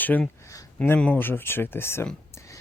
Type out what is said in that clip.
Не може вчитися.